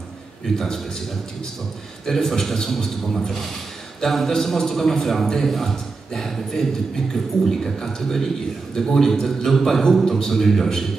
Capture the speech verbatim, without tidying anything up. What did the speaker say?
utan speciellt tillstånd. Det är det första som måste komma fram. Det andra som måste komma fram, det är att det här är väldigt mycket olika kategorier. Det går inte att lumpa ihop dem som nu görs.